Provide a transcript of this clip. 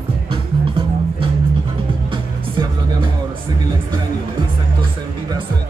Si hablo de amor, sé que la extraño. De mis actos en vida soy.